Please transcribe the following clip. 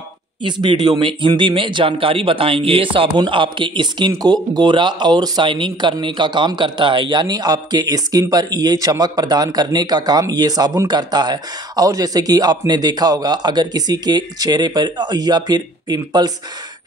इस वीडियो में हिंदी में जानकारी बताएंगे। ये साबुन आपके स्किन को गोरा और शाइनिंग करने का काम करता है, यानी आपके स्किन पर ये चमक प्रदान करने का काम ये साबुन करता है। और जैसे कि आपने देखा होगा, अगर किसी के चेहरे पर या फिर पिंपल्स